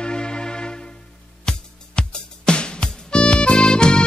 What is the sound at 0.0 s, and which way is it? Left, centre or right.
Music, centre.